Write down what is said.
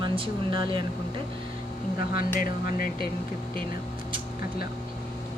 మంచిగా ఉండాలి అనుకుంటే ఇంకా 100, 110, 15 అట్లా.